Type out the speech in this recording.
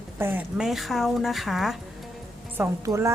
8 ไม่เข้านะคะ 2 ตัวล่าง